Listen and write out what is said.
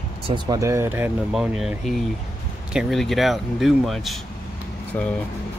Since my dad had pneumonia, he can't really get out and do much. So